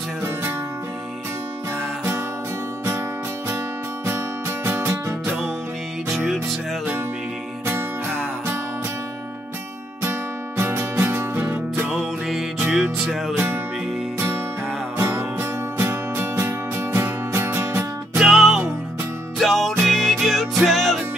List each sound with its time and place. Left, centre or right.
6.0 s music: centre
10.6 s music: right
12.0 s music: centre
15.0 s music: right
18.1 s music: centre